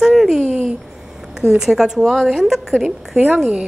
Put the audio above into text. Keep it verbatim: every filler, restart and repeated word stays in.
푸슬리 그 제가 좋아하는 핸드크림? 그 향이에요.